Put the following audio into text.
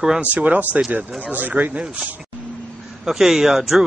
Around and see what else they did. This is great news. Okay, Drew.